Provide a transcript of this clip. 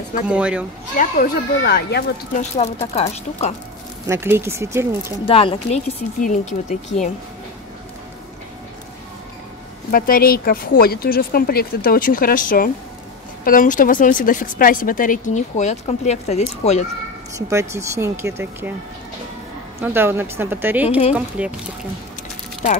К морю. Шляпа уже была. Я вот тут нашла вот такая штука. Наклейки-светильники? Да, наклейки-светильники вот такие. Батарейка входит уже в комплект, это очень хорошо. Потому что в основном всегда в фикс-прайсе батарейки не входят в комплект, а здесь входят. Симпатичненькие такие. Ну да, вот написано батарейки в комплектике. Так.